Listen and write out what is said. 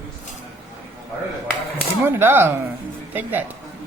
Jimon da, take that.